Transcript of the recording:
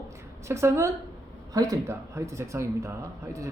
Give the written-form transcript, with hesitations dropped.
색상은 화이트입니다. 화이트 색상입니다. 화이트.